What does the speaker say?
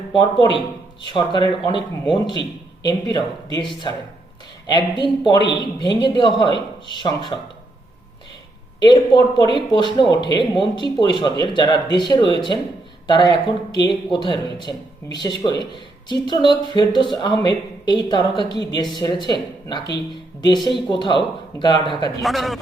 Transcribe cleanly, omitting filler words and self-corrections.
পরপরই সরকারের অনেক মন্ত্রী, এমপিরাও দেশ ছাড়েন। একদিন পরেই ভেঙে দেওয়া হয় সংসদ। এর পরপরই প্রশ্ন ওঠে, মন্ত্রী পরিষদের যারা দেশে রয়েছেন তারা এখন কে কোথায় রয়েছেন? বিশেষ করে চিত্রনায়ক ফেরদৌস আহমেদ, এই তারকা কি দেশ ছেড়েছেন নাকি দেশেই কোথাও গা ঢাকা দিয়েছেন?